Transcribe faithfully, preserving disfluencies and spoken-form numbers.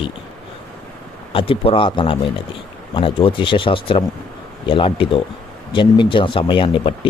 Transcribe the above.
అతి పురాతనమైనది. మన జ్యోతిష శాస్త్రం ఎలాంటిదో జన్మించిన సమయాన్ని బట్టి.